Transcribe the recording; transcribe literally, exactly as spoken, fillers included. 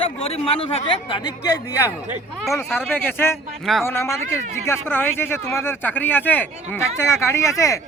গরিব মানুষ আছে, তাদেরকে দেওয়া হোক। যখন সার্ভে গেছে, তখন আমাদেরকে জিজ্ঞাসা করা হয়েছে যে তোমাদের চাকরি আছে, চার চাকা গাড়ি আছে।